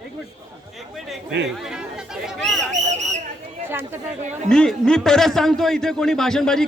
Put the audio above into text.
मी परत सांगतो, इथे कोणी भाषणबाजी.